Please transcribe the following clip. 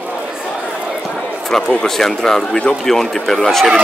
Fra poco si andrà al Guido Biondi per la cerimonia.